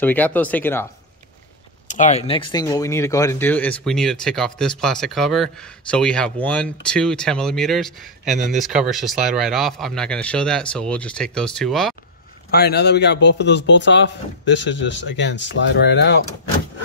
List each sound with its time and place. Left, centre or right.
0.0 s speech: centre
1.9 s speech: left; by 11.9 s centre
12.4 s speech: left